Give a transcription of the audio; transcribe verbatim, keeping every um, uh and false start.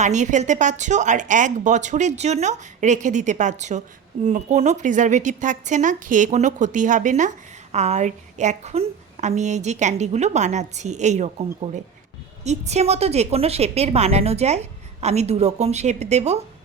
বানিয়ে ফেলতে পারছো আর এক বছরের জন্য রেখে দিতে পারছো। কোনো প্রিজারভেটিভ থাকছে না, খেয়ে কোনো ক্ষতি হবে না। আর এখন আমি এই যে ক্যান্ডিগুলো বানাচ্ছি এই রকম করে, ইচ্ছে মতো যে কোনো শেপের বানানো যায়। আমি দুরকম শেপ দেব।